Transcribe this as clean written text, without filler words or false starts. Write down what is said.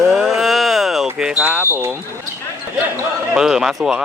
โอเคครับผม เปอร์มาสัวครับ